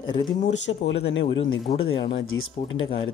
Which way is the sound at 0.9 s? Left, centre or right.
Left.